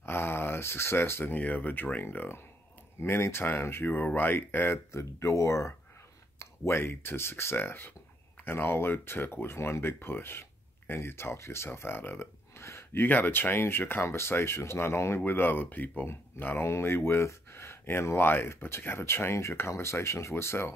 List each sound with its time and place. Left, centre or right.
0.0 s speech: left
4.9 s speech: left
13.0 s speech: left